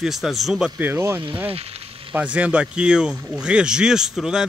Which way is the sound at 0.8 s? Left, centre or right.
Right.